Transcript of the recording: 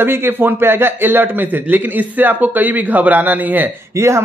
सभी के फोन पे आएगा अलर्ट मैसेज, लेकिन इससे आपको कहीं भी घबराना नहीं है। ये।